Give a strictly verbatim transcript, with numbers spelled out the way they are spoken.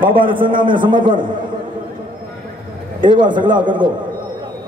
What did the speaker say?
बाबा रचना में समर्पण एक बार सगला कर दो।